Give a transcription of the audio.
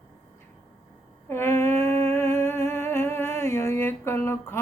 એ એક.